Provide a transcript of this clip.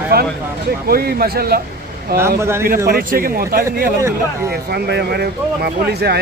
कोई माशाल्लाह परिचय के मोहताज नहीं अल्हम्दुलिल्लाह। इरफान भाई हमारे मापोली से आए।